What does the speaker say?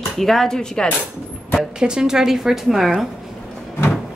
You gotta do what you gotta do. The kitchen's ready for tomorrow.